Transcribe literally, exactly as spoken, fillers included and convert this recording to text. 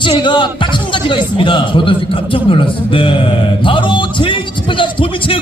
축제가 딱 한 가지가 있습니다. 저도 지금 깜짝 놀랐습니다. 네, 바로 제주특별자치도 도민체육.